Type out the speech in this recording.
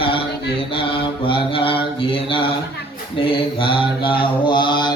Dakkhiṇā padakkhiṇāni katvāna